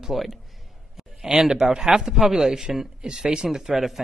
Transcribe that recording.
And about half the population is facing the threat of famine.